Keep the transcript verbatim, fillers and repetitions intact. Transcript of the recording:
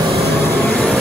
(no speech)